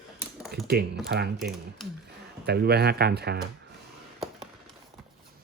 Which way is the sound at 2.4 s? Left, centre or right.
Right.